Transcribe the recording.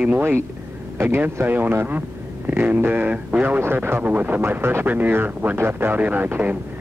Late against Iona. And we always had trouble with them. My freshman year, when Jeff Dowdy and I came,